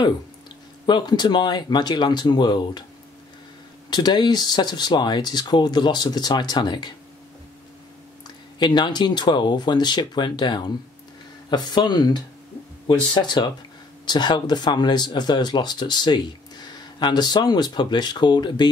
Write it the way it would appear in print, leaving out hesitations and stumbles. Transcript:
Hello, welcome to my Magic Lantern world. Today's set of slides is called The Loss of the Titanic. In 1912, when the ship went down, a fund was set up to help the families of those lost at sea, and a song was published called Be